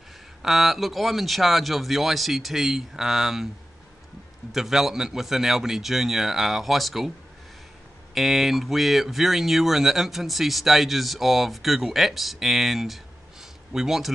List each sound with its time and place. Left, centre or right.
0.4 s speech: centre
4.5 s speech: centre
8.1 s speech: centre